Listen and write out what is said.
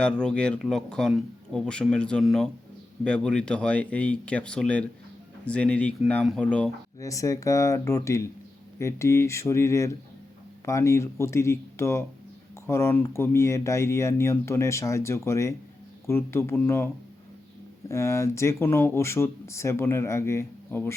রোগের লক্ষণ উপশমের জন্য ব্যবহৃত হয়। এই ক্যাপসুলের জেনেরিক নাম হলো রেসেকাডোট্রিল। এটি শরীরের পানির অতিরিক্ত ক্ষরণ কমিয়ে ডায়রিয়া নিয়ন্ত্রণে সাহায্য করে। গুরুত্বপূর্ণ, যে কোনো ওষুধ সেবনের আগে অবশ্যই।